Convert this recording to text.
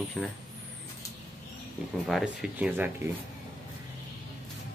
Né? E com várias fitinhas aqui.